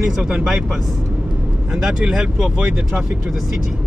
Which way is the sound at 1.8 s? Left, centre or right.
Centre.